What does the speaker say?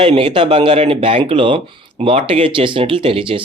మిగతా బంగారాన్ని బ్యాంకులో మార్టగేజ్ చేసినట్లు తెలియజేశారు.